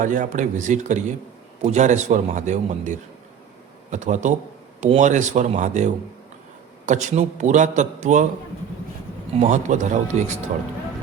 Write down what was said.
આજે આપણે વિઝિટ કરીએ પૂજારેશ્વર મહાદેવ મંદિર અથવા તો પુંવરેશ્વર મહાદેવ, કચ્છનું પુરાતત્વ મહત્ત્વ ધરાવતું એક સ્થળ.